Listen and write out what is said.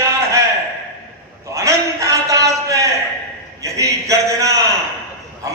है तो अनंत आकाश में यही गर्जना।